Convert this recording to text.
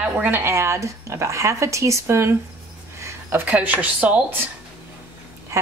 We're going to add about half a teaspoon of kosher salt,